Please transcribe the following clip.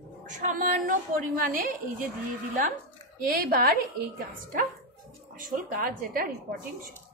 সামান্য পরিমাণে এই যে দিয়ে দিলাম। এইবার এই কাজটা আসল কাজ যেটা রিপোর্টিং।